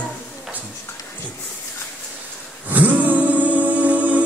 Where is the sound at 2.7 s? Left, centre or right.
Right.